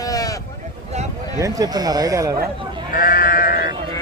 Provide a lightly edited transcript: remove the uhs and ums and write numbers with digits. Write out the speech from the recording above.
ఏం చెప్పినారు, ఐడియా లేదా?